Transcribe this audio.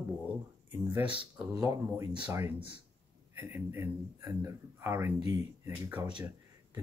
World invests a lot more in science and R&D in agriculture.